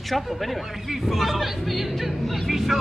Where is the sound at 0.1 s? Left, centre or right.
Centre.